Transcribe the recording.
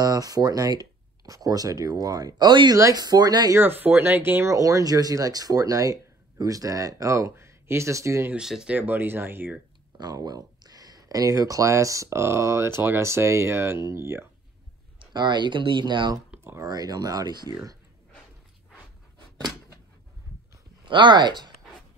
Fortnite? Of course I do. Why? Oh, you like Fortnite? You're a Fortnite gamer? Orange Josie likes Fortnite. Who's that? Oh, he's the student who sits there, but he's not here. Oh, well. Anywho, class, that's all I gotta say, and yeah. Alright, you can leave now. Alright, I'm out of here. Alright.